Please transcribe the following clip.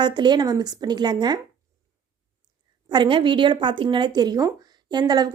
பதத்துலேயே நம்ம மிக்ஸ் பண்ணிக்கலாங்க. பாருங்கள், வீடியோவில் பார்த்தீங்கனாலே தெரியும் எந்த அளவுக்கு.